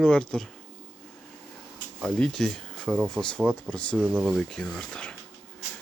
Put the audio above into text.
Інвертор, а літій ферофосфат працює на великий інвертор.